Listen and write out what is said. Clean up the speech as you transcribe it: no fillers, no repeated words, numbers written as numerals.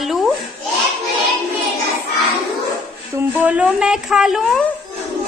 आलू, तुम बोलो मैं खा लूं।